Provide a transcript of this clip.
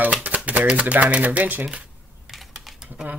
There is divine intervention.